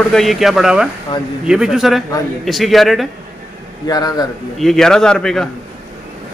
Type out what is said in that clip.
का ये क्या पड़ा हुआ है? हाँ जी। ये भी जूसर है? हाँ जी। इसकी क्या रेट है? 11,000 रुपये। ये 11,000 रुपये का।